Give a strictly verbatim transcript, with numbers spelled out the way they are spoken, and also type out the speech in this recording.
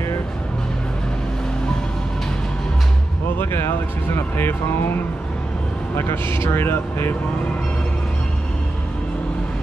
Here. Oh, look at Alex, he's in a payphone. Like a straight up payphone.